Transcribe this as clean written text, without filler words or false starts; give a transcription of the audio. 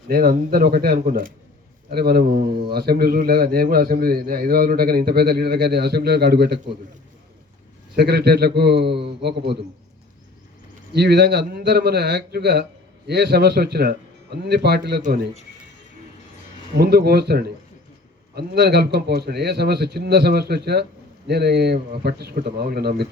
నేను అందరూ ఒకటే అనుకున్నా, అరే మనము అసెంబ్లీ చూడలేదా, నేను కూడా అసెంబ్లీ, నేను హైదరాబాద్లో ఉంటా కానీ ఇంత పెద్ద లీడర్ కానీ అసెంబ్లీలోకి అడుగు పెట్టకపోతుంది, సెక్రటరియట్లకు పోకపోతుంది. ఈ విధంగా అందరూ మన యాక్టివ్గా ఏ సమస్య వచ్చినా అన్ని పార్టీలతోని ముందుకు పోస్తానని, అందరిని కలుపుకొని పోస్తాను. ఏ సమస్య చిన్న సమస్య వచ్చినా నేను పట్టించుకుంటాను మామూలుగా నా మిత్రులు.